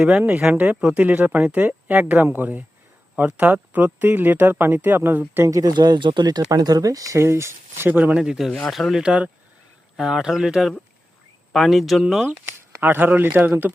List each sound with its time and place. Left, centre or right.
0.1 s speech: right
0.8 s speech: centre
1.0 s a man's voice: right
5.5 s speech: right
7.3 s speech: right
7.9 s a man's voice: right
8.2 s speech: centre
9.0 s a man's voice: right
10.0 s speech: centre
12.5 s speech: right